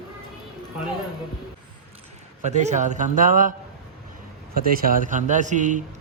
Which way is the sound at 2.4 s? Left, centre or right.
Right.